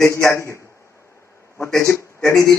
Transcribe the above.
त्याची यादी घेतो. मग त्यांनी दिली.